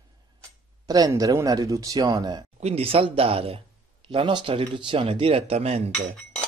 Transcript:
Prendere una riduzione, quindi saldare la nostra riduzione direttamente.